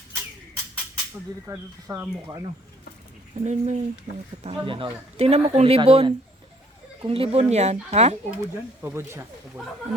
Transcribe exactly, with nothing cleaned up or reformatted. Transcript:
Ito, delikado to sa mukha, ano? Ano yun mo yung mga katama? Yan, oh. Tingnan mo kung libon. Kung libon yan, ha? Ubo dyan. Ubod siya. Ubod.